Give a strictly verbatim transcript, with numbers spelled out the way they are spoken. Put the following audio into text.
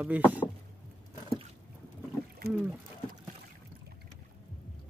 Habis. Hmm.